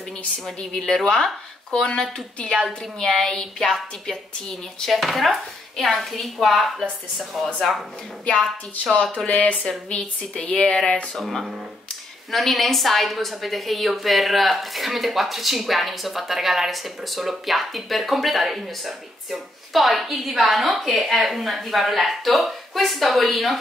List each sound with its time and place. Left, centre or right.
0.6 s a woman's voice: centre
7.3 s speech: centre
9.1 s speech: centre
11.1 s a woman's voice: centre